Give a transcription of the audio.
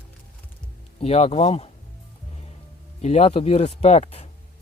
Як вам? Ілля, тобі респект.